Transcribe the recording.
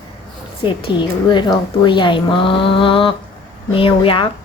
เศรษฐีเลื่อยทองตัวใหญ่มากแมวยักษ์